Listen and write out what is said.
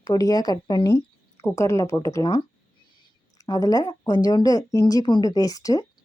பொடியாக கட் பண்ணி குக்கரில் போட்டுக்கலாம். அதில் கொஞ்சோண்டு இஞ்சி பூண்டு பேஸ்ட்டு.